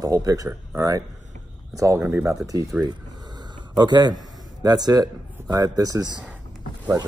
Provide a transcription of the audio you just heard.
The whole picture, all right? It's all going to be about the T3. Okay, that's it. All right, this is pleasure.